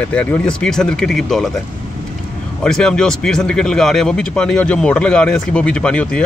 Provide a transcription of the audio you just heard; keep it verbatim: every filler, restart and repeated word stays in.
तैयारी और ये speed sensor kit की बदौलत है। और इसमें हम जो speed sensor kit लगा रहे हैं वो भी जापानी, और जो मोटर लगा रहे हैं इसकी वो भी जापानी होती है।